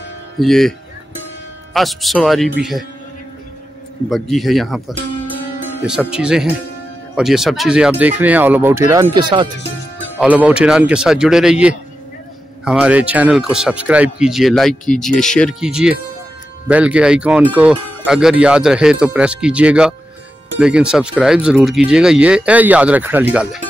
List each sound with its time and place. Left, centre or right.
0.4 s speech: centre
4.1 s speech: centre
10.1 s speech: centre
12.6 s speech: centre